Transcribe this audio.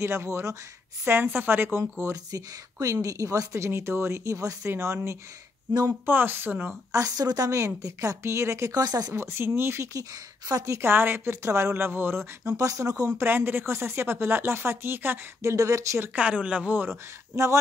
Di lavoro senza fare concorsi. Quindi i vostri genitori, i vostri nonni non possono assolutamente capire che cosa significhi faticare per trovare un lavoro, non possono comprendere cosa sia proprio la fatica del dover cercare un lavoro. Una volta